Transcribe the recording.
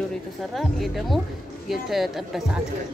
የተሰራ፣ ይሄ ደግሞ የተጠበሰ አትክልት።